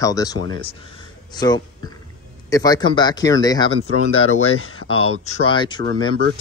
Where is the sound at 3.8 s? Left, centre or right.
Left.